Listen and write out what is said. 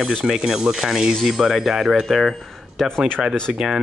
I'm just making it look kind of easy, but I died right there. Definitely try this again.